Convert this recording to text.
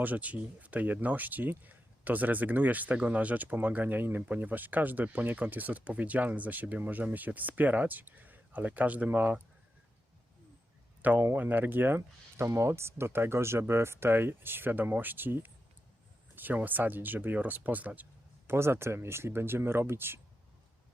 Ci w tej jedności, to zrezygnujesz z tego na rzecz pomagania innym, ponieważ każdy poniekąd jest odpowiedzialny za siebie, możemy się wspierać, ale każdy ma tą energię, tą moc do tego, żeby w tej świadomości się osadzić, żeby ją rozpoznać. Poza tym, jeśli będziemy robić